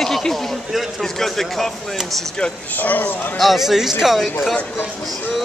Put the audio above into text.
He's got the cufflinks, he's got the shoes. Oh, so he's calling cufflinks.